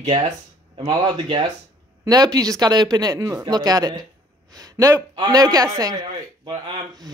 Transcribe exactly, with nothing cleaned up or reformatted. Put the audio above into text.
Guess? Am I allowed to guess? Nope, you just gotta open it and just look at it. it. Nope, all no right, guessing. All right, all right, but I'm.